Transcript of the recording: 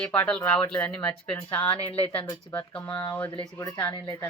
ఏ పాటలు రావట్లేదు, అన్ని మర్చిపోయినాం. చాలా ఏళ్ళు అవుతుంది వచ్చి బతుకమ్మ వదిలేసి కూడా చాలా ఏళ్ళు అవుతుంది.